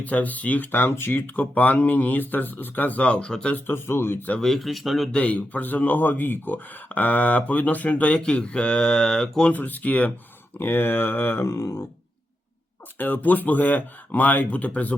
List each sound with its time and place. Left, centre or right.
0.0 s speech: left
3.8 s speech: left
4.4 s speech: centre
5.1 s speech: left
9.5 s speech: left
10.6 s speech: left
11.4 s speech: left
13.0 s speech: left